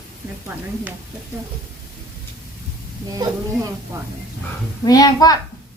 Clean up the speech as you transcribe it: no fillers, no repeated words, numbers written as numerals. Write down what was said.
ในปอดมันเหี่ยเจ็บเลย แม่บ่มีแห้งปอด มีแห้งปอด